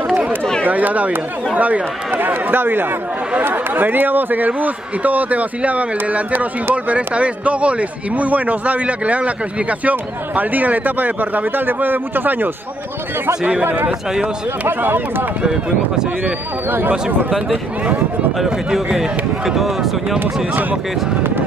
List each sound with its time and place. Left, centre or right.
0.7 s a man's voice: right
14.7 s speech: right
15.4 s speech: centre
18.9 s speech: centre